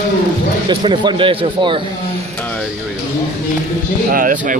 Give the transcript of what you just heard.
It's been a fun day so far. All right, here we go. That's my